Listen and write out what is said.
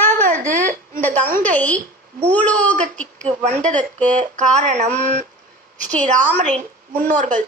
அதாவது இந்த கங்கை பூலோகத்திற்கு வந்ததற்கு காரணம் ஸ்ரீராமரின் முன்னோர்கள்.